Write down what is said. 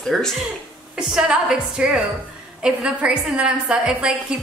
Thirsty. Shut up, it's true. If the person that I'm so, if like people